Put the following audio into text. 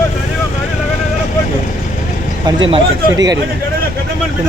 Panaji market city गाडी.